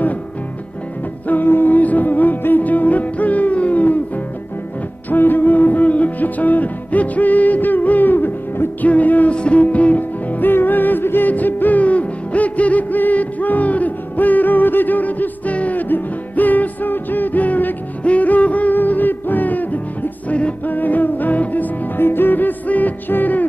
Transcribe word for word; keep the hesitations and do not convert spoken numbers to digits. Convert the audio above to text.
Those of whom they don't approve try to overlook Jeton and treat the room, but curiosity piqued, their eyes begin to move, magnetically drawn by an aura they don't understand. They're so generic and overly bland, excited by aliveness, they nervously chatter.